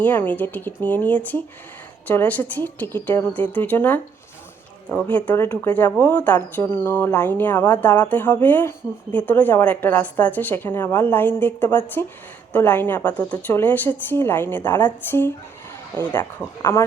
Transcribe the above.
আমি এই যে টিকিট নিয়ে নিয়েছি, চলে এসেছি। টিকিটের মধ্যে দুজনার। তো ভেতরে ঢুকে যাব, তার জন্য লাইনে আবার দাঁড়াতে হবে। ভেতরে যাওয়ার একটা রাস্তা আছে, সেখানে আবার লাইন দেখতে পাচ্ছি। তো লাইনে আপাতত চলে এসেছি, লাইনে দাঁড়াচ্ছি। এই দেখো আমার।